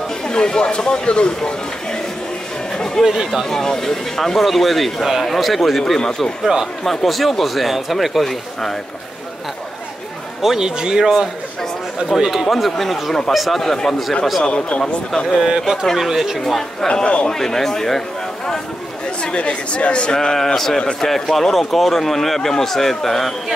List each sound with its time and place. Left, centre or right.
0.3 s speech: left
3.0 s a man's voice: centre
3.4 s a man's voice: centre
5.3 s a man's voice: centre
6.4 s speech: centre
6.8 s a man's voice: centre
10.4 s speech: centre
12.4 s a man's voice: centre
14.4 s speech: left
16.0 s a man's voice: centre
16.8 s speech: left
17.3 s a man's voice: centre
19.2 s speech: left
20.2 s a man's voice: centre